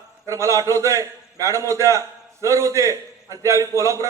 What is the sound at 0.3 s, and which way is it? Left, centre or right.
A man's voice, right.